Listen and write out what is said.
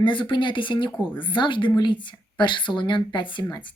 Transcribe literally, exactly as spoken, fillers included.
Не зупиняйтеся ніколи, завжди моліться. Перше Солунян п'ять сімнадцять.